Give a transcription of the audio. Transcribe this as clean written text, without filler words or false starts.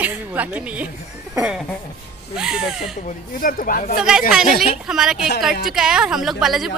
बाकी नहीं है। इंट्रोडक्शन तो बोली इधर तो बात। तो गाइस फाइनली हमारा केक कट चुका है और हम लोग बालाजी।